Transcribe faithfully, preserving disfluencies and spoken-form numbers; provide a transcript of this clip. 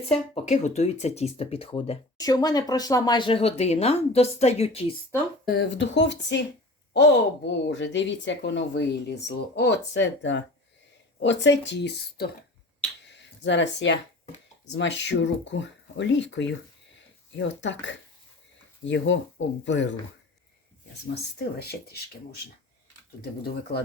Поки готується тісто, підходить. Що в мене пройшла майже година, достаю тісто. Е, В духовці. О Боже, дивіться, як воно вилізло. Оце да. Оце тісто. Зараз я змащу руку олійкою і отак його обберу. Я змастила, ще трішки можна. Туди буду викладати.